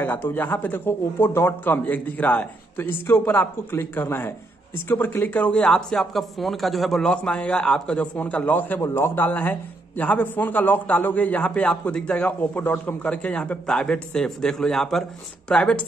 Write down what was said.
तो यहाँ पे देखो oppo.com एक दिख रहा है, तो इसके ऊपर आपको क्लिक करना है। इसके ऊपर क्लिक करोगे आपसे आपका फोन का जो है वो लॉक मांगेगा, आपका जो फोन का लॉक है वो लॉक डालना है। यहाँ पे फोन का लॉक डालोगे, यहाँ पे आपको दिख जाएगा oppo.com करके, यहाँ पे प्राइवेट सेफ देख लो, यहाँ पर प्राइवेट।